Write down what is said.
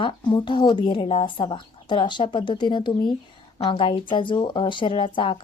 मोठा होत गेलेला असावा. तर अशा पद्धतीनं तुम्ही गाईचा जो शरीराचा आकार.